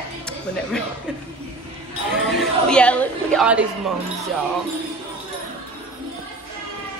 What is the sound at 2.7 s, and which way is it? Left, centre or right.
A woman's voice, centre.